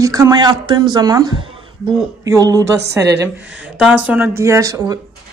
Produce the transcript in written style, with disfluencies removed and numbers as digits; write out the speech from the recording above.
Yıkamaya attığım zaman bu yolluğu da sererim. Daha sonra diğer o